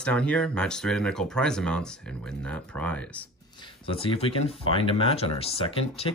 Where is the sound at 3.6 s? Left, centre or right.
Centre.